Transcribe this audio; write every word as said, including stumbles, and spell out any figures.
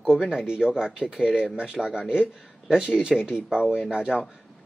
ကိုဗစ်နိုင်တင်း ရောဂါဖြစ်ခဲ့တဲ့ မတ်လကနေ လက်ရှိအချိန်ထိ ပါဝင်တာကြောင့်